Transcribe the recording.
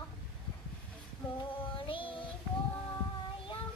茉莉花呀。